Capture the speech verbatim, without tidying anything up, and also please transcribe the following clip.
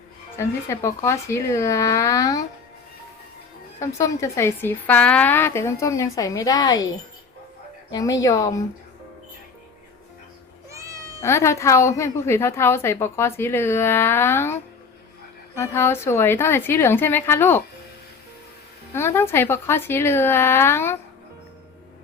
ฉันที่ใส่ปลอกคอสีเหลือง ส้มๆจะใส่สีฟ้า แต่ส้มๆยังใส่ไม่ได้ ยังไม่ยอม เออเทาๆแม่ผู้ผีเทาๆใส่ปลอกคอสีเหลือง เทาๆสวยต้องใส่สีเหลืองใช่ไหมคะลูก เออต้องใส่ปลอกคอสีเหลือง